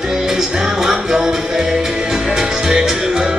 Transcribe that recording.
Days, now I'm gonna fade straight to.